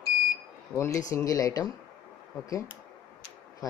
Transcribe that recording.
Only single item. Okay, fine.